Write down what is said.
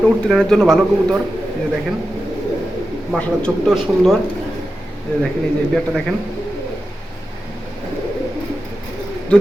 উঠতে জন্য ভালো কবুতর। এই যে দেখেন মাশাআল্লাহ, চোখটাও সুন্দর। এই যে দেখেন, এই যে পেয়ারটা দেখেন।